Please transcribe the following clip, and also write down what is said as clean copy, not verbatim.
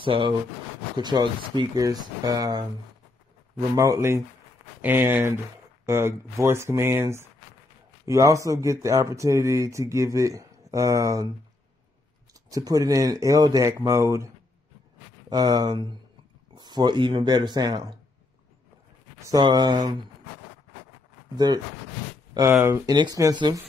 So control the speakers remotely and voice commands. You also get the opportunity to give it to put it in LDAC mode for even better sound. So they're inexpensive.